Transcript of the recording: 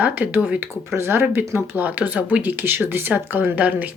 Дати довідку про заробітну плату за будь-які 60 календарних